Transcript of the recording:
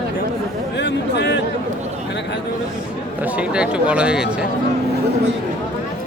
তো শিংটা একটু বড় হয়ে গেছে।